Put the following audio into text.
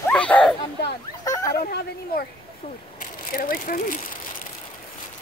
Okay, guys, I'm done. I don't have any more food. Get away from me.